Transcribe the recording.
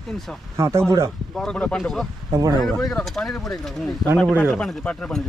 300। ହଁ, ତାକୁ ବୁଡ଼ାଅ। ପାଣିରେ ବୁଡ଼େଇକି ରଖ, ପାଣିରେ ବୁଡ଼େଇକି ରଖ। ପାଣିରେ ବୁଡ଼େଇକି ରଖ। ପାଣିରେ।